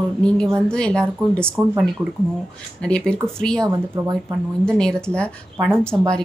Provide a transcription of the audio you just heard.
நீங்கள் வந்து எல்லாருக்கும் டிஸ்கவுண்ட் பண்ணி கொடுக்கணும், நிறைய பேருக்கு ஃப்ரீயாக வந்து ப்ரொவைட் பண்ணணும். இந்த நேரத்தில் பணம் சம்பாதிக்க.